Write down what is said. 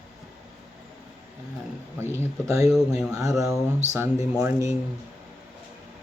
Yan. Mag-ingat po tayo ngayong araw, Sunday morning.